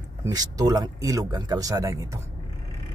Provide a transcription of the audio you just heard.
Mistulang ilog ang kalsadang ito.